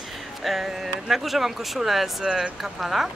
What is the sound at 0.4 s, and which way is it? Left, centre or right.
Speech, centre.